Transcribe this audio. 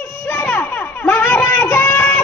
Maharaja.